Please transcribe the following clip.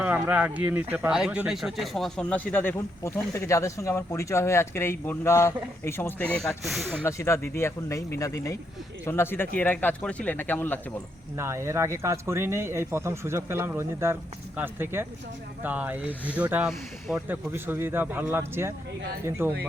আমরা আগিয়ে নিতে পারবো। আরেকজন এসে হচ্ছে সন্ন্যাসীদা। দেখুন, প্রথম থেকে যাদের সঙ্গে আমার পরিচয় হয়ে আজকের এই বনগাঁ এই সমস্ত এরিয়ায় কাজ করছি, সন্ন্যাসীদা দিদি এখন নেই, মিনাদি নেই। সন্ন্যাসীদা কি এর আগে কাজ করেছিলে না কেমন লাগছে বলো? না, এর আগে কাজ করিনি, এই প্রথম সুযোগ পেলাম রঞ্জিতদার কাছ থেকে। তা এই ভিডিওটা করতে খুবই সুবিধা, ভালো লাগছে। কিন্তু।